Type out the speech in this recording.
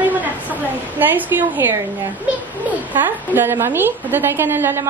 Mo na, suklay. Nice ko yung hair niya. Ha? Lola Mami? Punta tayo ka ng Lola.